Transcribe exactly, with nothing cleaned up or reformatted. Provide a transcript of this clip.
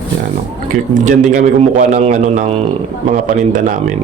Yan, ano. Diyan din kami kumukuha ng ano ng mga paninda namin.